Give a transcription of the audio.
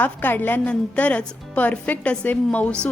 वाफ काढल्यानंतरच परफेक्ट असे मऊसूत.